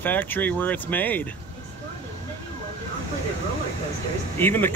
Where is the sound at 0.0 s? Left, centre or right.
Centre.